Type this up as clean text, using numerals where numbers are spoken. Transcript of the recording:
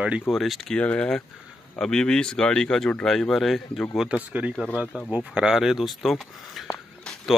गाड़ी को अरेस्ट किया गया है। अभी भी इस गाड़ी का जो ड्राइवर है, जो गो तस्करी कर रहा था, वो फरार है दोस्तों। तो।